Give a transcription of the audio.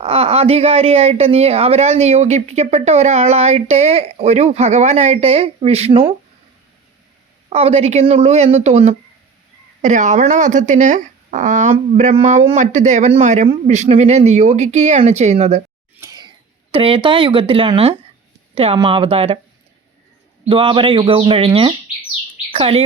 അധികാരിയായിട്ട് അവരാൽ നിയോഗിക്കപ്പെട്ട ഒരാളായിട്ടേ, ഒരു ഭഗവാനായിട്ടേ വിഷ്ണു അവതരിക്കുന്നുള്ളൂ എന്ന് തോന്നും. രാവണവധത്തിന് ആ ബ്രഹ്മാവും മറ്റ് ദേവന്മാരും വിഷ്ണുവിനെ നിയോഗിക്കുകയാണ് ചെയ്യുന്നത്. ത്രേതായുഗത്തിലാണ് രാമാവതാരം. ദ്വാപരയുഗവും കഴിഞ്ഞ് കലി.